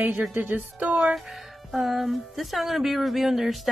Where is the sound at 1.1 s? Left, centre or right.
Centre.